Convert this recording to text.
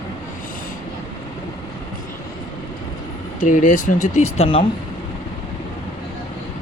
3 days నుంచి తీస్తున్నాం.